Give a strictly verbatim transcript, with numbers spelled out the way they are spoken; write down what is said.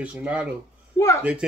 Aficionado. What? They take.